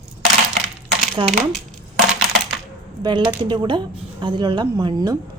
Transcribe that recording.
കാരണം വെള്ളത്തിന്റെ കൂടെ അതിലുള്ള മണ്ണും.